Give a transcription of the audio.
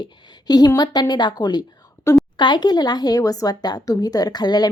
ही हिंमत त्यांनी दाखवली. तुम्ही काय केलेलं आहे वसुआत्या? तुम्ही तर खाल्लेल्या.